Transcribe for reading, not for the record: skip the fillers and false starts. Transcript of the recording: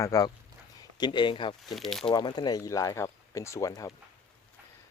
ก็กินเองครับ กินเองเพราะว่ามันทันได้หลายครับ เป็นสวนครับ